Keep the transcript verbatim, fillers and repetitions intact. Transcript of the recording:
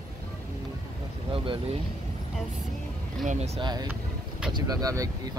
Sa belle. Merci. Mwen men sa, e. Ti blag avèk.